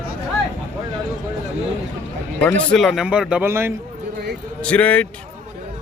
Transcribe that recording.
బన్సిల number 9908.